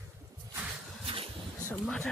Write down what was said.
Some mud.